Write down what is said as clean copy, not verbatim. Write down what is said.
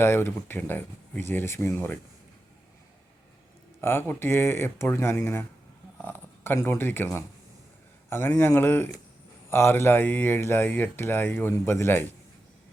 ഒരു കുട്ടിയുണ്ടായിരുന്നു, വിജയലക്ഷ്മി എന്ന് പറയും. ആ കുട്ടിയെ എപ്പോഴും ഞാനിങ്ങനെ കണ്ടുകൊണ്ടിരിക്കുന്നതാണ്. അങ്ങനെ ഞങ്ങൾ ആറിലായി, ഏഴിലായി, എട്ടിലായി, ഒൻപതിലായി.